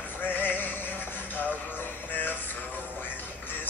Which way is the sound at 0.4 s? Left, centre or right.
Left.